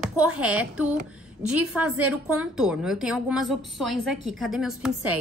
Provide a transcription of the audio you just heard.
Correto de fazer o contorno. Eu tenho algumas opções aqui. Cadê meus pincéis?